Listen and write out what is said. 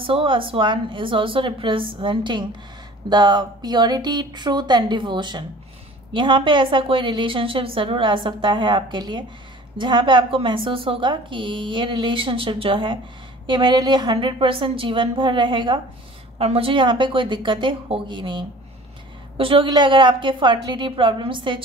So a swan is also representing the purity, truth and devotion. यहाँ पे ऐसा कोई रिलेशनशिप ज़रूर आ सकता है आपके लिए जहाँ पे आपको महसूस होगा कि ये रिलेशनशिप जो है ये मेरे लिए 100% जीवन भर रहेगा और मुझे यहाँ पे कोई दिक्कतें होगी नहीं। कुछ लोगों के लिए अगर आपके फर्टिलिटी प्रॉब्लम्स थे,